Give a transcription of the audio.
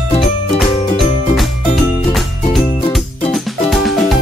(no speech)